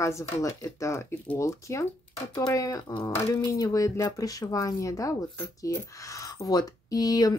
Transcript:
Показывала это иголки, которые алюминиевые для пришивания, да, вот такие. Вот. И